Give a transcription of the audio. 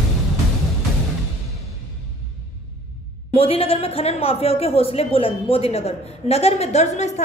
मोदीनगर में खनन माफियाओं के हौसले बुलंद। मोदीनगर नगर में दर्जनों स्थान।